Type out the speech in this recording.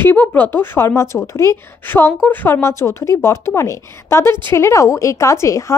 শিবব্রত শর্মা চৌধুরী, শঙ্কর শর্মা চৌধুরী বর্তমানে তাদের ছেলেরাও এই কাজে হাত।